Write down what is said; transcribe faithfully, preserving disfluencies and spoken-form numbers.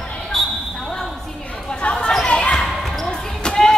走啦，胡善如，走出嚟啊！胡善如。